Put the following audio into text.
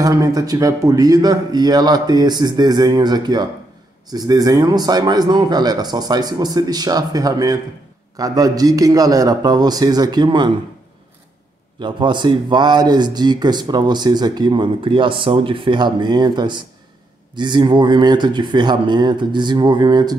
Ferramenta tiver polida e ela ter esses desenhos aqui, ó. Esses desenhos não saem mais não, galera. Só sai se você lixar a ferramenta. Cada dica, hein, galera, pra vocês aqui, mano. Já passei várias dicas pra vocês aqui, mano. Criação de ferramentas, desenvolvimento de ferramenta, desenvolvimento.